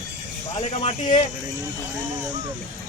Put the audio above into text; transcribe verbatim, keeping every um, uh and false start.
आले का माटी आहे?